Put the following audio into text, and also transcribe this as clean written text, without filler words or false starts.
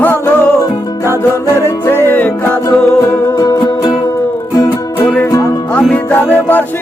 ভালো, কাজলের চেয়ে কালো। ওরে আমি যারে বাসি।